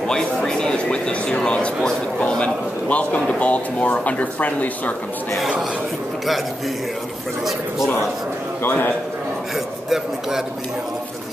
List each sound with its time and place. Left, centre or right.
0.1 s a sound: centre
2.1 s a man's voice: centre
8.6 s a man's voice: left
9.8 s speech: centre